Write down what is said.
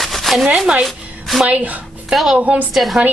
And then my fellow Homestead Honey.